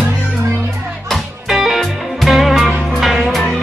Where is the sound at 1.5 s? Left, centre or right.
Centre.